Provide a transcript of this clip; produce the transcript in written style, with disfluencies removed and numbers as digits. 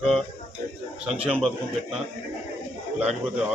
సంక్షేమ పథకం పెట్టినా లేకపోతే.